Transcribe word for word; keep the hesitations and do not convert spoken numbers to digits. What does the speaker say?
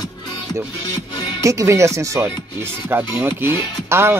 Entendeu? O que que vem de acessório? Esse cabinho aqui, a